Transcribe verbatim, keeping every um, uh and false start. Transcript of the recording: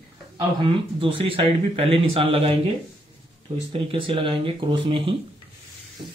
अब हम दूसरी साइड भी पहले निशान लगाएंगे, तो इस तरीके से लगाएंगे क्रॉस में ही।